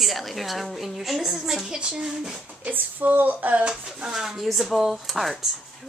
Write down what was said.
Do that later too. And this is my kitchen. It's full of usable art.